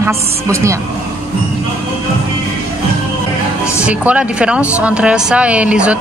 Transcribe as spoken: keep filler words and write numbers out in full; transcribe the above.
Khas Bosnia. C'est quoi la différence entre ça et les autres?